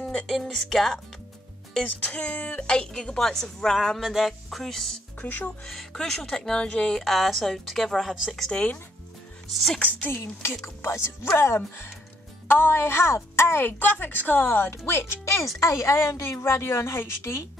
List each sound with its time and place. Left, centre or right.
0.1 s a woman's voice: centre
5.2 s speech: left
5.7 s speech: centre
9.5 s speech: centre
10.0 s a woman's voice: left
15.6 s a woman's voice: left